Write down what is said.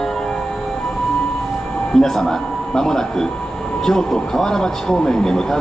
皆様、まもなく京都河原町方面へ向かう。